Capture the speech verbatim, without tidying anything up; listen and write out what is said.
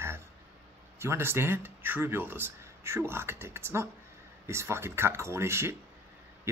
Have. Do you understand? True builders, true architects, not this fucking cut corner shit.